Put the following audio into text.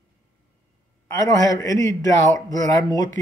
I don't have any doubt that I'm looking